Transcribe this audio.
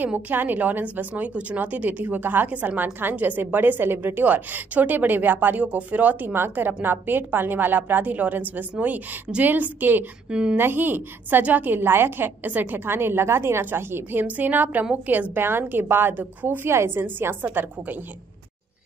मुखिया ने लॉरेंस बिश्नोई को चुनौती देते हुए कहा कि सलमान खान जैसे बड़े सेलिब्रिटी और छोटे बड़े व्यापारियों को फिरौती मांगकर अपना पेट पालने वाला अपराधी लॉरेंस बिश्नोई जेल के नहीं सजा के लायक है, इसे ठिकाने लगा देना चाहिए। भीमसेना प्रमुख के इस बयान के बाद खुफिया एजेंसियां सतर्क हो गई हैं।